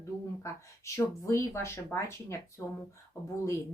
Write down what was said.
Думка, щоб ви, ваше бачення в цьому були.